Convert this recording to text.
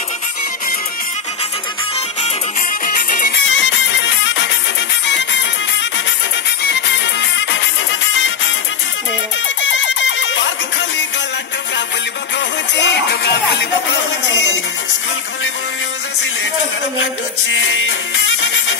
Park ଖୋଲିଗଲା, ଟୋକା ବୁଲିବ କହୁଛି, ଟୋକା ବୁଲିବ କହୁଛି, ସ୍କୁଲ ଖୋଲିବ, ନ୍ୟୁଜ ଆସିଲେ ଟୋକାର ଫାଟୁଛି।